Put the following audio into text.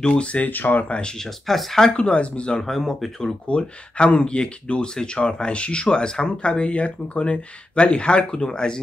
2، 3، 4، 5، 6 است. پس هر کدوم از میزانهای ما به طور کل همون 1، 2، 3، 4، 5، 6 رو از همون تبعیت می‌کنه، ولی هر کدوم از این.